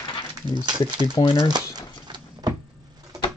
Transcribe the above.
These 60 pointers.